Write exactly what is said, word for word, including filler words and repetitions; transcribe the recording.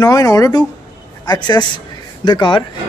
Now in order to access the car,